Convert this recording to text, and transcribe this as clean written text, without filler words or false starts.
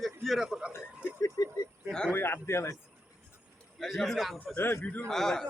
কি এর এত কাছে? ওই হাত দিয়া লাগছে। এই ভিডিও।